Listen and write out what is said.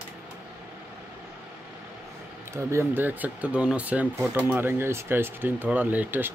तो अभी हम देख सकते दोनों सेम फोटो मारेंगे। इसका स्क्रीन थोड़ा लेटेस्ट।